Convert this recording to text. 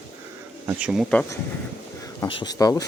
А чому так? А що сталося?